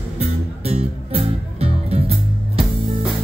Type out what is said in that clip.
(no speech)